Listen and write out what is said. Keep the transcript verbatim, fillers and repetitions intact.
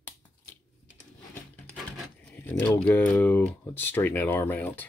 And it'll go, let's straighten that arm out.